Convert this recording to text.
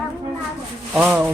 Aa.